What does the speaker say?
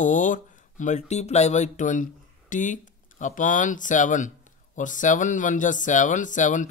4 multiply by 20 upon 7 और 7 1 जा 7, 7।